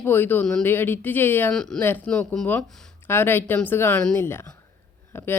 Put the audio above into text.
പോയി തോന്നുന്നുണ്ട്. എഡിറ്റ് ചെയ്യാൻ നേരത്തെ നോക്കുമ്പോൾ ആ ഒരു ഐറ്റംസ് കാണുന്നില്ല. അപ്പോൾ.